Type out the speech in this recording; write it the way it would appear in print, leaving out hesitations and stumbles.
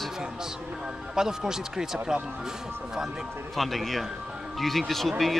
Films. But of course it creates a problem of funding. Funding, yeah. Do you think this will be